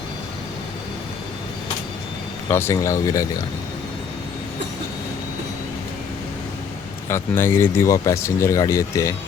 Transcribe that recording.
क्रॉसिंगला उभी राहिली गाडी. रत्नागिरी दिवा पॅसेंजर गाडी येते.